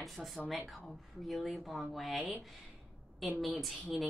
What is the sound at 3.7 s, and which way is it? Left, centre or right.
Speech, centre.